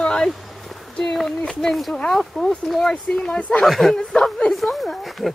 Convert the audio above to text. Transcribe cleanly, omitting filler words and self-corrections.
I do on this mental health course, the more I see myself in the stuff that's on there.